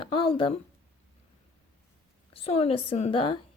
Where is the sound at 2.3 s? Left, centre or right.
Left.